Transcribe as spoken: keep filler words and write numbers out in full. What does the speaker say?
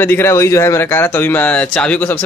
दिख रहा है वही जो है मेरा कार है। तो अभी मैं चाबी को सबसे।